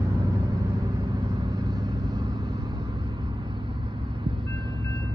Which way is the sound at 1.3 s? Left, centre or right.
Centre.